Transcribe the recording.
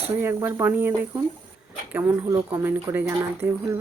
অবশ্যই একবার বানিয়ে দেখুন, কেমন হলো কমেন্ট করে জানাতে ভুলবেন।